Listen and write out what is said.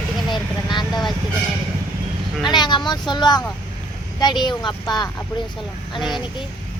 வளர்த்திக்கினே இருக்கிறேன், நான் தான் வளர்த்திக்கினே இருக்கிறேன். ஆனால் எங்கள் அம்மா சொல்லுவாங்க, டாடி உங்கள் அப்பா அப்படின்னு சொல்லுவாங்க. ஆனால் எனக்கு.